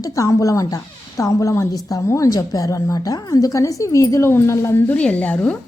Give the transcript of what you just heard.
అంటే తాంబూలం అంట, తాంబూలం అందిస్తాము అని చెప్పారు అనమాట. అందుకనేసి వీధిలో ఉన్న వాళ్ళందరూ వెళ్ళారు.